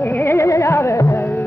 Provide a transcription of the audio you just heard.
(no speech)